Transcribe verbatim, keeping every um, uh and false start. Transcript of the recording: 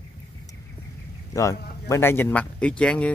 Rồi bên đây nhìn mặt y chang như.